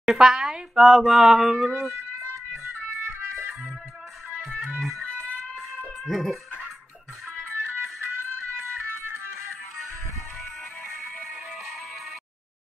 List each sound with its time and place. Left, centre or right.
0.0 s speech: centre
3.0 s music: right
4.4 s music: centre
6.0 s dog: centre
7.5 s music: right